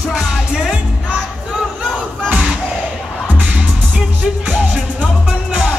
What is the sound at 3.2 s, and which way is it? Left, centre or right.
Music, right.